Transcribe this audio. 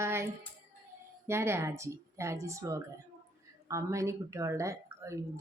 Hi, ഞാൻ Raji's vlog. അമ്മ ഇനി കുട്ടികളുടെ.